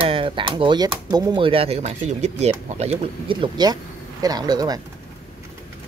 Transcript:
Tản của Z440 ra thì các bạn sử dụng vít dẹp hoặc là vít lục giác, cái nào cũng được các bạn.